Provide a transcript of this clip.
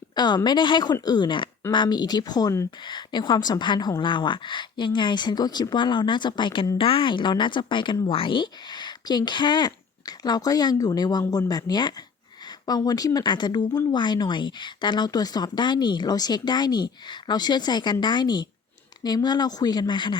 ไม่ได้ให้คนอื่นอะมามีอิทธิพลในความสัมพันธ์ของเราอะยังไงฉันก็คิดว่าเราน่าจะไปกันได้ เราน่าจะไปกันไหว เพียงแค่เราก็ยังอยู่ในวังวนแบบเนี้ย วังวนที่มันอาจจะดูวุ่นวายหน่อย แต่เราตรวจสอบได้นี่ เราเช็คได้นี่ เราเชื่อใจกันได้นี่ ในเมื่อเราคุยกันมาขนาด